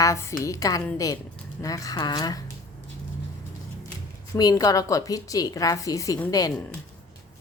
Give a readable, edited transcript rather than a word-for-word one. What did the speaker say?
ราศีกันเด่นนะคะ มีนกรกฎพิจิก ราศีสิงห์เด่น